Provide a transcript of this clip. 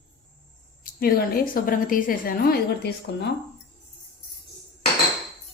ఇదిగోండి, శుభ్రంగా తీసేసాను. ఇది కూడా తీసుకుందాం.